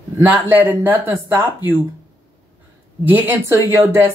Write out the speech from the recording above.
Not letting nothing stop you. Get into your